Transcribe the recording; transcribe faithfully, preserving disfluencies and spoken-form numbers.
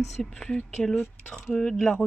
Je ne sais plus quel autre, de la